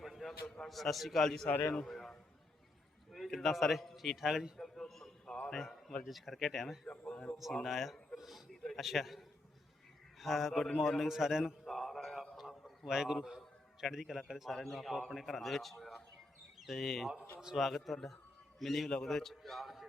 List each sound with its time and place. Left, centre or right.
0.0 s a sound: centre
0.6 s a man's voice: centre
4.5 s a sound: centre
6.1 s a man's voice: centre
6.8 s speech: left
7.6 s a man's voice: centre
8.1 s a sound: centre
8.6 s a man's voice: centre
11.7 s mantra: centre
12.2 s a sound: centre
12.9 s a man's voice: centre
17.4 s speech: centre
17.7 s a man's voice: centre